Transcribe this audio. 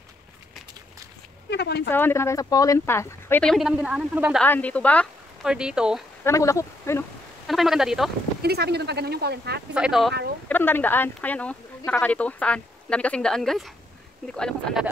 So, andito na tayo sa Pollen Path. O, ito yung hindi namin dinaanan. Ano bang daan? Dito ba? Or dito? Wala, may hula hoop. Ayun oh. Ano kayo maganda dito? Hindi, sabi niyo doon pag ganun yung pollen path. So, ito. Eh, ba't ang daming daan? Ayan oh. Nakakadito. Saan? Dami kasing daan, guys. Hindi ko alam kung saan dadaan.